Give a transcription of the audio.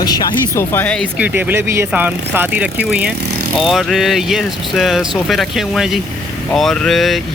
शाही sofa है, इसकी टेबलें भी ये साथ ही रखी हुई हैं और ये सोफ़े रखे हुए हैं जी। और।